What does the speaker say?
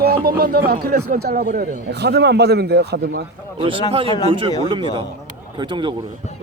한 번만 더 하면 아킬레스건 잘라버려야 돼요. 카드만 안 받으면 돼요, 카드만. 오늘 심판이 볼 줄 모릅니다. 결정적으로요.